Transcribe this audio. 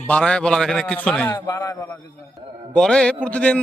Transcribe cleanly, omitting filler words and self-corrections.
বাড়ায় বলার এখানে কিছু নেই। বাড়ায় বলার কিছু নেই। গড়ে প্রতিদিন।